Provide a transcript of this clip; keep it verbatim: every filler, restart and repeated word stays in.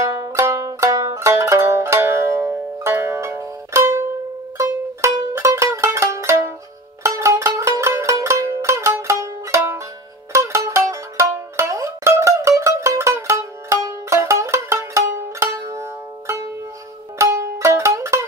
(no speech)